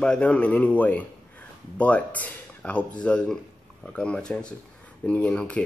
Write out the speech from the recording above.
By them in any way, but I hope this doesn't fuck up my chances. Then again, who cares?